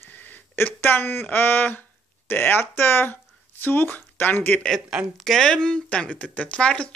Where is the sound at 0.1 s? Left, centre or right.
Left.